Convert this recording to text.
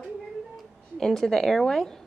into the airway.